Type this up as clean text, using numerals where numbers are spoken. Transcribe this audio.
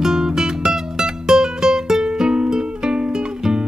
(no speech)